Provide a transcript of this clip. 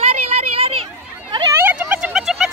Lari, lari, lari. Lari, ayo cepet, cepet, cepet.